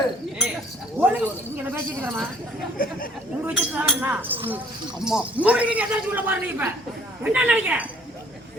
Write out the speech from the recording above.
ஒழுங்கு இங்க என்ன பேசிட்டு இருக்கிறமா? உங்க வச்சது என்ன? அம்மா. மூடிக்கிட்டு எதாச்சும் உள்ள போற நீ இப்ப என்ன நினைக்கிற?